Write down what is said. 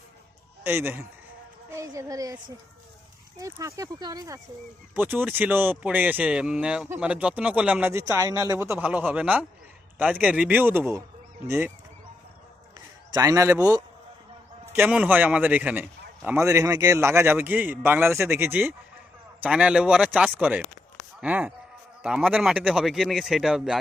এই দেখেন, এই যে ধরে আছে, এই ফাঁকে ফুঁকে অনেক আছে, প্রচুর ছিল, পড়ে গেছে। মানে যত্ন করলাম না যে চায়না লেবু তো ভালো হবে না। তা আজকে রিভিউ দেবো যে চায়না লেবু কেমন হয় আমাদের এখানে। আমাদের এখানে কে লাগা যাবে কি? বাংলাদেশে দেখেছি চায়না লেবু ওরা চাষ করে, হ্যাঁ, তা আমাদের মাটিতে হবে কি নাকি সেটা।